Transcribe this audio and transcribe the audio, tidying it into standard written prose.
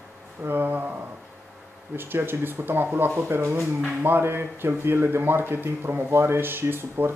Deci ceea ce discutăm acolo acoperă în mare cheltuielile de marketing, promovare și suport.